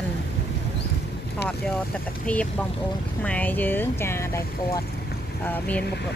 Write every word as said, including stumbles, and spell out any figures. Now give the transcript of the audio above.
ថតយកទស្សនភាពបងប្អូនខ្មែរយើងចាដែលគាត់មានមុខ។